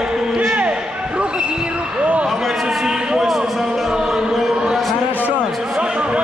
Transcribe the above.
Руку тяни, руку. А бойцу синим поясом за удар рукой в голову. Хорошо.